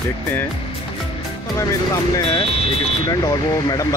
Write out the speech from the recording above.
देखते हैं। समय मेरे सामने है एक स्टूडेंट और वो मैडम।